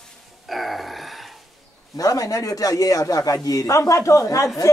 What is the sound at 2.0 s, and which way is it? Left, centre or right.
Speech, left.